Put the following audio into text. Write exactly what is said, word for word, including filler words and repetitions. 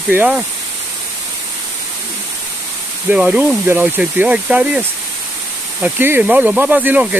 Propiedad de Barú, de las ochenta y dos hectáreas. Aquí, hermano, lo más vacilón que